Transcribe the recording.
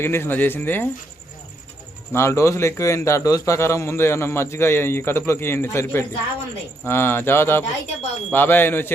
కండిషన్లో చేసింది 4 డోసులు ఎక్కువైంది. ఆ డోసు ప్రకారం ముందు ఏమన్నా మజ్జిగ ఈ కడుపులోకి వేయండి, సరిపోయింది. జావ తాపు. బాబాయ్ ఆయన వచ్చి.